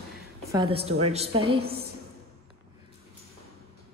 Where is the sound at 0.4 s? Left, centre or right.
Centre.